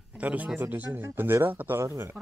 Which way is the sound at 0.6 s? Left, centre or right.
Right.